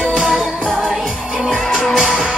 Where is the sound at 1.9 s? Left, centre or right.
Centre.